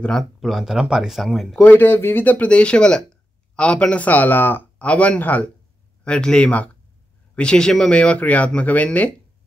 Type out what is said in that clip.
තුනත් පුළුවන් තරම් පරිස්සම් වෙන්න. කුවේටයේ විවිධ ප්‍රදේශවල ආපන ශාලා අවන්හල් වැටලීමක්. විශේෂයෙන්ම මේවා ක්‍රියාත්මක වෙන්නේ.